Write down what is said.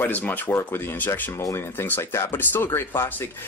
Quite as much work with the injection molding and things like that, but it's still a great plastic.